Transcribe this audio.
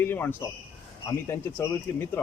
माणसं आहोत, आम्ही त्यांच्या चळवळीतले मित्र.